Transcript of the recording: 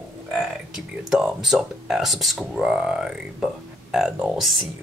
And give me a thumbs up and subscribe. And I'll see you.